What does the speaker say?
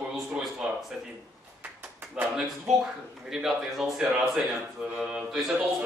Устройство, кстати, да, NextBook, ребята из Alsera оценят. То есть это устройство.